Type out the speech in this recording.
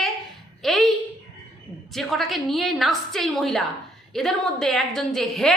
এই যে কটাকে নিয়ে নাচছে এই মহিলা, এদের মধ্যে একজন যে হেড।